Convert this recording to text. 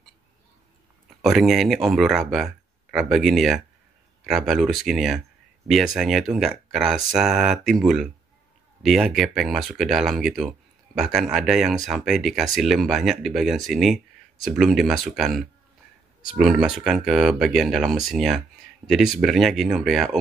O-ringnya ini Om Bro raba gini ya, raba lurus gini ya. Biasanya itu nggak kerasa timbul, dia gepeng masuk ke dalam gitu. Bahkan ada yang sampai dikasih lem banyak di bagian sini sebelum dimasukkan ke bagian dalam mesinnya. Jadi sebenarnya gini Om Bro ya.